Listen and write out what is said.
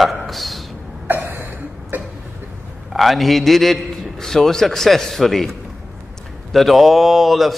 And he did it so successfully that all of